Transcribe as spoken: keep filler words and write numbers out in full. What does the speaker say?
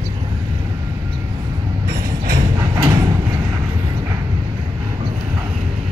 (no speech)